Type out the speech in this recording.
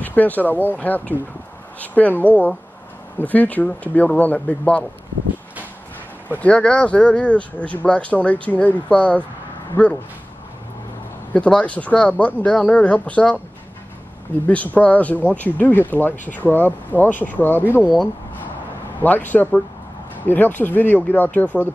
Expense that I won't have to spend more in the future to be able to run that big bottle. But yeah, guys, there it is. There's your Blackstone 1885 griddle. Hit the like, subscribe button down there to help us out. You'd be surprised that once you do hit the like and subscribe, or subscribe, either one, like separate, it helps this video get out there for other